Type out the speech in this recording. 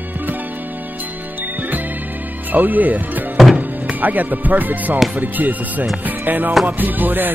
Oh yeah, I got the perfect song for the kids to sing. And all my people that